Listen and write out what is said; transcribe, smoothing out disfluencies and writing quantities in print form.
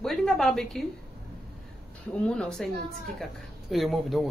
Boyelinga barbecue, omona osali otiki kaka. Mo.